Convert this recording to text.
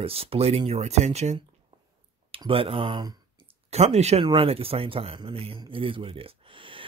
Splitting your attention. But companies shouldn't run at the same time. I mean, it is what it is.